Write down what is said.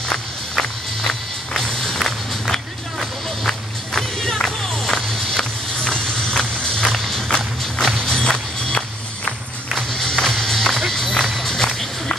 ディフェンダー5番、ピラト。